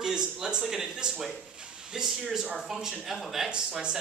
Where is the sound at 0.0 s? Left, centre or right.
Centre.